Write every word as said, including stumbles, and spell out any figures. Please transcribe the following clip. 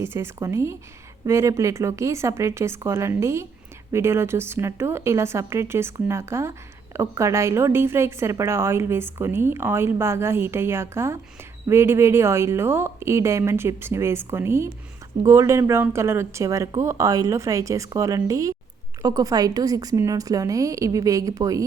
తీసేసుకొని వేరే ప్లేట్లోకి సపరేట్ చేసుకోవాలండి. వీడియోలో చూస్తున్నట్టు ఇలా సపరేట్ చేసుకున్నాక ఒక కడాయిలో డీప్ ఫ్రైకి సరిపడా ఆయిల్ వేసుకొని, ఆయిల్ బాగా హీట్ అయ్యాక వేడి వేడి ఆయిల్లో ఈ డైమండ్ షేప్స్ని వేసుకొని golden brown colour వచ్చే వరకు ఆయిల్లో ఫ్రై చేసుకోవాలండి. ఒక five to six మినిట్స్లోనే ఇవి వేగిపోయి.